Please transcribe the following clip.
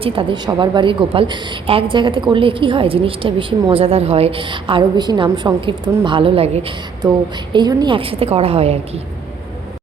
তাদের সবার বাড়ির গোপাল এক জায়গাতে করলে কী হয়, জিনিসটা বেশি মজাদার হয়, আরও বেশি নাম সংকীর্তন ভালো লাগে। তো এই জন্যই একসাথে করা হয় আর কি।